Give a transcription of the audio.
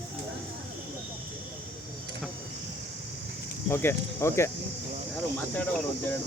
Okay okay. ಯಾರು ಮಾತಾಡೋರು ಒಂದೆರಡು.